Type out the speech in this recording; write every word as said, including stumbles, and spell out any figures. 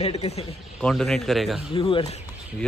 कौन डोनेट करेगा? व्यूअर।